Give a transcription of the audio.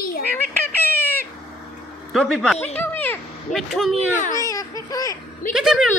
ٹوپی پا۔ مٹھو میاں۔ کتھے پیا؟